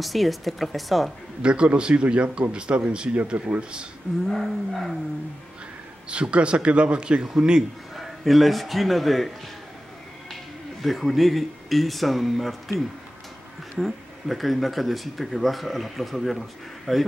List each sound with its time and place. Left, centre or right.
0.0 s speech: centre
1.4 s a man's voice: right
4.3 s speech: centre
6.0 s a man's voice: right
7.9 s a man's voice: centre
10.8 s speech: centre
13.7 s speech: centre